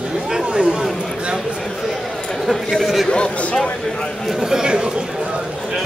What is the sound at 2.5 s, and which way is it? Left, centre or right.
Speech, centre.